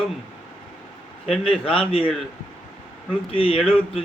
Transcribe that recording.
Chennai சாந்தியில் 175.